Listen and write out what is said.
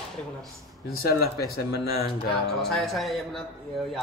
Tribunners. Insya Allah PSM menang. Nah, kalau saya yang menang, ya.